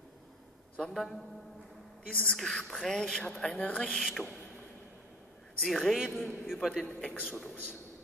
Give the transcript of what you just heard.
Sondern dieses Gespräch hat eine Richtung. Sie reden über den Exodus.